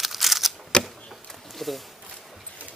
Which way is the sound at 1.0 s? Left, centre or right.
Centre.